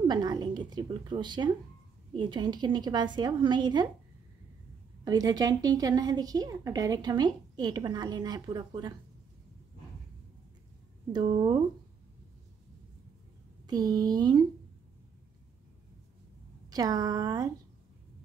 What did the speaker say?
बना लेंगे triple crochet. ये ज्वाइंट करने के बाद से अब हमें इधर, अब इधर ज्वाइंट नहीं करना है। देखिए अब डायरेक्ट हमें 8 बना लेना है पूरा पूरा। 2 3 4।